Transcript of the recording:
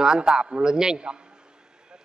Nó ăn tạp nó lớn nhanh.